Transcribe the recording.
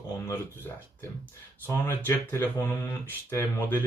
Onları düzelttim. Sonra cep telefonumun işte modeli.